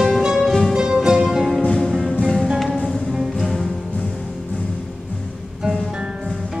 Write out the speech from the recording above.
(no speech)